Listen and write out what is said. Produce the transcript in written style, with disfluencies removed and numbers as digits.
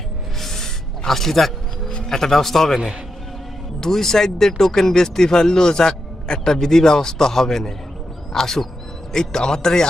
আসলি যাক, একটা ব্যবস্থা হবে না। দুই সাইড দিয়ে টোকেন বেচতে পারলেও যাক, একটা বিধি ব্যবস্থা হবে না। আসুক, এই তো আমার দ্বারাই।